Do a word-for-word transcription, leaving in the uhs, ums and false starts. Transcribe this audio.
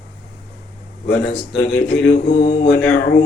ونستغفره ونعوذ.